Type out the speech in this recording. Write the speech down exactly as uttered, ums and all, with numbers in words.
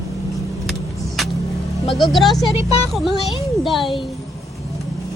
Mag-grocery pa ako, mga inday.